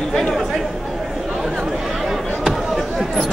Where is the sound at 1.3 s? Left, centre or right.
Centre.